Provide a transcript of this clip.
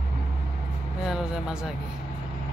Mira los demás aquí.